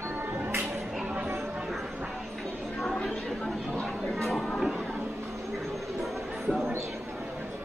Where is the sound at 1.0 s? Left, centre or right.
Right.